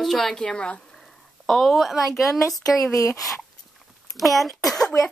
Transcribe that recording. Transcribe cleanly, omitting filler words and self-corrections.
Show on camera. Oh my goodness gravy. And we have